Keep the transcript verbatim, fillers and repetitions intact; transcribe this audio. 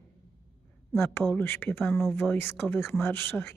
Na polu śpiewano w wojskowych marszach.